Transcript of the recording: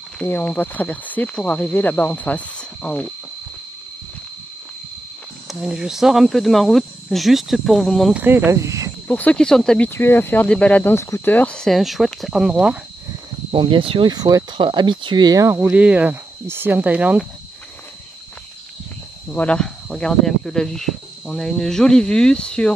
Et on va traverser pour arriver là-bas en face, en haut. Allez, je sors un peu de ma route juste pour vous montrer la vue. Pour ceux qui sont habitués à faire des balades en scooter, c'est un chouette endroit. Bon, bien sûr, il faut être habitué, hein, à rouler ici en Thaïlande. Voilà, regardez un peu la vue. On a une jolie vue sur